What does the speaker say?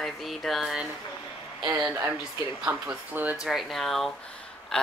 IV done, and I'm just getting pumped with fluids right now.